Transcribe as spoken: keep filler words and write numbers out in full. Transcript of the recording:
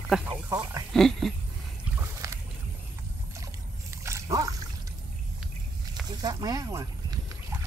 Không khó. Đó. Chính xác mé không à.